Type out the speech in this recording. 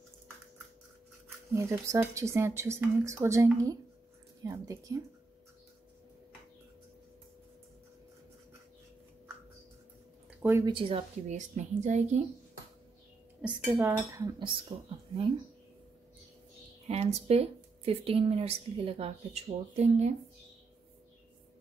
ये जब सब चीज़ें अच्छे से मिक्स हो जाएंगी, ये आप देखें, तो कोई भी चीज़ आपकी वेस्ट नहीं जाएगी। इसके बाद हम इसको अपने हैंड्स पे 15 मिनट्स के लिए लगा के छोड़ देंगे।